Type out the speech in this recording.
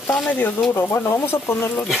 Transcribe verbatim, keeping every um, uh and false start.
Está medio duro. Bueno, vamos a ponerlo aquí.